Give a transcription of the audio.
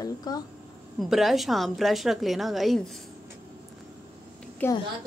का ब्रश, हाँ ब्रश रख लेना गाइस, ठीक है।